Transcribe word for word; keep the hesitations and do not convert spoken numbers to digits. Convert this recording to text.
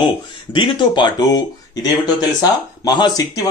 దీనితో పాటు ఇదేమిటో తెలుసా? మహాశక్తి.